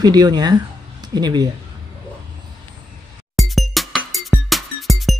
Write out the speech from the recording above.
Videonya ini dia.